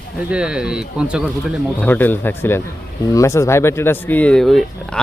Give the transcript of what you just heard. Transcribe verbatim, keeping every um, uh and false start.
এই যে এই পঞ্চগড় হোটেলে মৌচাক। হোটেল থাকছিলেন। মেসার্স ভাই ভাই ট্রেডার্স কি ওই?